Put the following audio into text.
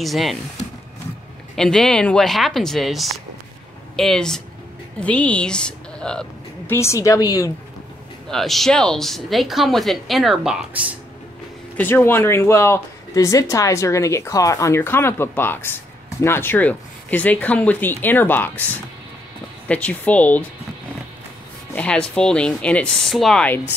In. And then what happens is these BCW shells, they come with an inner box. Because you're wondering, well, the zip ties are going to get caught on your comic book box. Not true. Because they come with the inner box that you fold. It has folding, and it slides.